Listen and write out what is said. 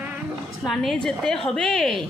স্নানে যেতে হবে।